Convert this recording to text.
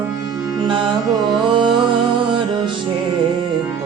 Nagar Shekhar.